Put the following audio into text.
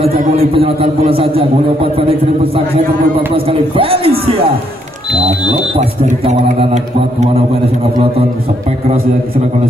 Saja boleh penyelamatan bola saja, boleh obat pendek dari besar center 14 kali Felicia dan lepas dari kawalan anak Batwana pada secara penonton spek keras yang diserang oleh.